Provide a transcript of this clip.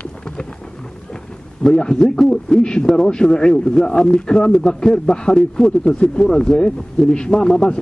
ויחזיקו איש בראש רעהו. זה המקרא מבקר בחריפות את הסיפור הזה, זה נשמע ממש.